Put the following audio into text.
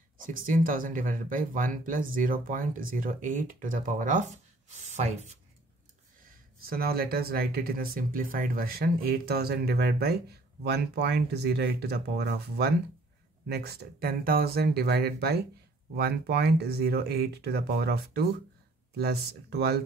16,000 divided by 1 plus 0.08 to the power of 5. So now let us write it in a simplified version. 8,000 divided by 1.08 to the power of 1. Next 10,000 divided by 1.08 to the power of 2 plus 12.